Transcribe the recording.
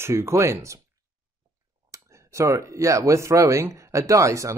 Two coins. So yeah, we're throwing a dice, and